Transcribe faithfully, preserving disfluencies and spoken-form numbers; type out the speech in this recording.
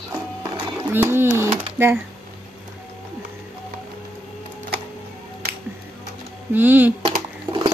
Nih, dah. Nih.